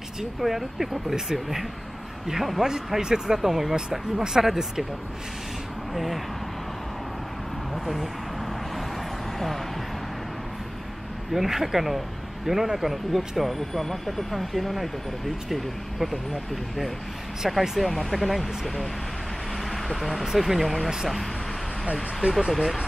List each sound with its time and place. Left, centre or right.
0.2 s speech: centre
5.9 s speech: centre
7.7 s speech: centre
11.3 s speech: centre
17.5 s speech: centre
19.6 s vehicle: centre
20.3 s speech: centre
22.5 s speech: centre